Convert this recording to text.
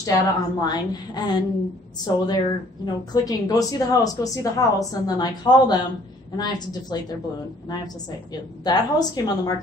Data online, and so they're, clicking, go see the house, go see the house, and then I call them and I have to deflate their balloon, and I have to say, that house came on the market.